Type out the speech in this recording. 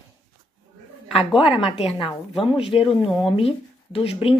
Agora, maternal, vamos ver o nome dos brinquedos.